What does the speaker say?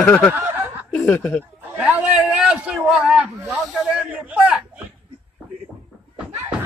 Now let it out, see what happens. I'll go down to your butt.